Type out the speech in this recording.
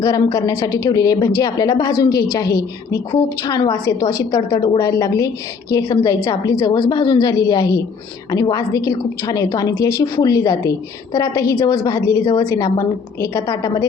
गरम करण्यासाठी ठेवलेली आहे. म्हणजे आपल्याला भाजून घ्यायची आहे आणि खूप छान वास येतो. अशी तडतड उडायला लागली की समजायचं आपली जवस भाजून झालेली आहे आणि वास देखील खूप छान येतो आणि ती अशी फुलली जाते. तर आता ही जवस भाजलेली जवस आहे ना आपण एका ताटामध्ये.